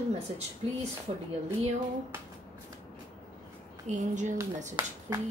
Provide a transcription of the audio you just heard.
Message please for dear Leo. Angel message please.